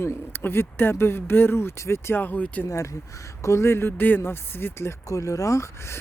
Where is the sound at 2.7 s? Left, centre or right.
Left.